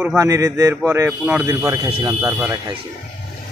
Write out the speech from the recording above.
কোরবানির ঈদের পরে 15 দিন পরে খাইছিলাম, তারপরে খাইছিলাম।